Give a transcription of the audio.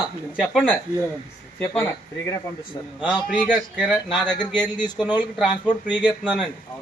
చెప్పండి, చెప్పండి. ఫ్రీగానే పంపిస్తారు. ఫ్రీగా నా దగ్గర గేదెలు తీసుకున్న వాళ్ళకి ట్రాన్స్పోర్ట్ ఫ్రీగా ఇస్తున్నానండి.